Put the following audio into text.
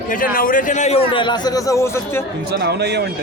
याच्या नवऱ्याचे नाही येऊन राहिलं, असं कसं होऊ शकते? तुमचं नाव नाही आहे म्हणते.